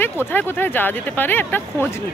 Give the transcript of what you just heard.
কোথায় কোথায় যাওয়া যেতে পারে একটা খোঁজ নিই।